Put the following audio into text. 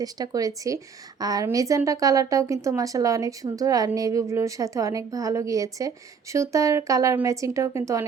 চেষ্টা করেছি। আর মেজেন্টা কালারটাও কিন্তু মাশাআল্লাহ অনেক সুন্দর, আর নেভি ব্লুর সাথে অনেক ভালো গিয়েছে। সুতার কালার ম্যাচিংটাও কিন্তু অনেক।